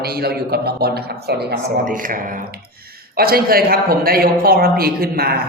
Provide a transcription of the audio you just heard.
นี้เราอยู่กับน้องบอลนะครับ สวัสดีครับ สวัสดีครับ ก็เช่นเคยครับ ผมได้ยกข้อพระคัมภีร์ขึ้นมา